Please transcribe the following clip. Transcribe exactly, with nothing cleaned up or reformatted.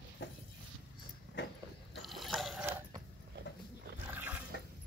(no speech)